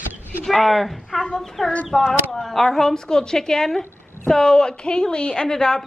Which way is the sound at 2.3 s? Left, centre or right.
Centre.